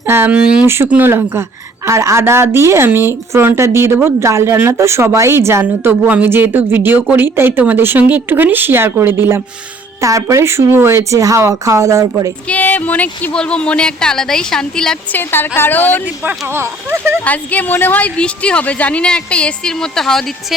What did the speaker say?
শুকনো লঙ্কা আর আদা দিয়ে আমি ফোড়নটা দিয়ে দেবো। ডাল রান্না তো সবাই জানো, তবু আমি যেহেতু ভিডিও করি তাই তোমাদের সঙ্গে একটুখানি শেয়ার করে দিলাম। তারপরে শুরু হয়েছে হাওয়া খাওয়া দাওয়ার পরে। আজকে মনে কি বলবো, মনে একটা আলাদাই শান্তি লাগছে, তার কারণ হাওয়া আজকে মনে হয় বৃষ্টি হবে, জানি না, একটা এসির মতো হাওয়া দিচ্ছে।